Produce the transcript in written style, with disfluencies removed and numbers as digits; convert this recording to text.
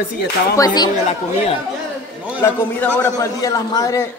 Sí, estábamos Pues sí. de la comida. La comida ahora para el Día de las Madres.